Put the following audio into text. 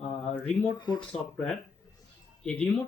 Remote code software. এই remote